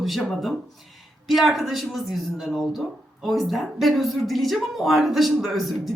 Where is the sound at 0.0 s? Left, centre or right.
Centre.